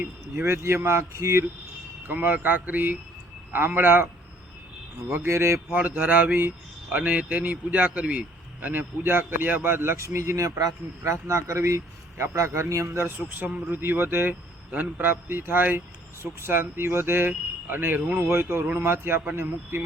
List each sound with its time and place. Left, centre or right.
0.0 s a man's voice: right
2.0 s a man's voice: right
5.7 s a man's voice: right